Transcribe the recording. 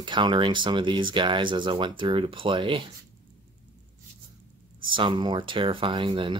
Countering some of these guys as I went through to play. Some more terrifying than